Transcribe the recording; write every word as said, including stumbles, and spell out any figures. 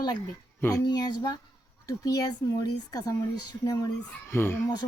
লাগবে, তাই নিয়ে আসবা। একটু পেঁয়াজ, মরিচ, কাঁচামরিচ, শুকনো মরিচ, মশলা।